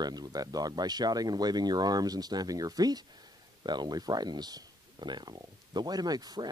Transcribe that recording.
Friends with that dog by shouting and waving your arms and stamping your feet. That only frightens an animal. The way to make friends.